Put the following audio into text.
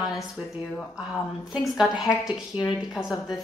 Honest with you, things got hectic here because of the